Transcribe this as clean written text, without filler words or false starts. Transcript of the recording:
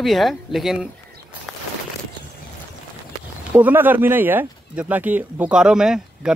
भी है, लेकिन उतना गर्मी नहीं है जितना कि बोकारो में।